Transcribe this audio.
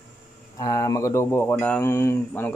Mag-adobo ako ng ano.